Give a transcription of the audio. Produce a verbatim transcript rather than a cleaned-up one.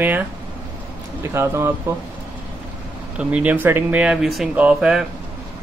है, दिखाता हूँ आपको। तो मीडियम सेटिंग में है, we sink of है।